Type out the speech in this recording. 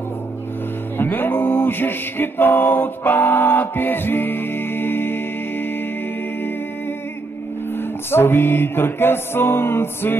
Nemůžeš chytnout pápěří, co vítr ke slunci.